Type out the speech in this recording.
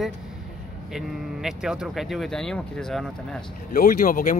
En este otro objetivo que teníamos, que era llevar nuestra medalla. Lo último, porque hay